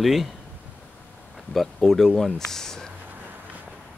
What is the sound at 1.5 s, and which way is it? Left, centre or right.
Speech, centre.